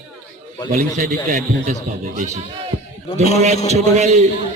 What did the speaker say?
Bowling side একটু advantage পাবে বেশি। ধন্যবাদ ছোট ভাই।